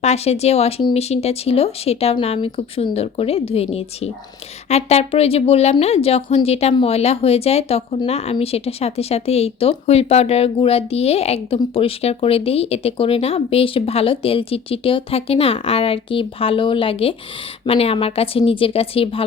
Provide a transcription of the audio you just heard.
পাশে যে ওয়াশিং মেশিনটা ছিল সেটাও না আমি খুব সুন্দর করে ধুয়ে নিয়েছি। আর তারপর ওই যে বললাম না, যখন যেটা ময়লা হয়ে যায় তখন না আমি সেটা সাথে সাথে এই তো হুইল পাউডার গুঁড়া দিয়ে একদম পরিষ্কার করে দিই। এতে করে না বেশ ভালো তেল চিটচিটেও থাকে না, আর আর কি ভালো লাগে, মানে আমার কাছে নিজের কাছেই ভালো।